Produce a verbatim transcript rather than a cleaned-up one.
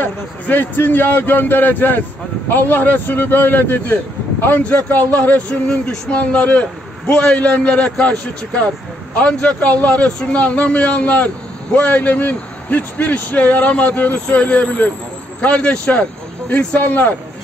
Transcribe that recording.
Zeytinyağı göndereceğiz. Allah Resulü böyle dedi. Ancak Allah Resulü'nün düşmanları bu eylemlere karşı çıkar. Ancak Allah Resulü'nü anlamayanlar bu eylemin hiçbir işe yaramadığını söyleyebilir. Kardeşler, insanlar.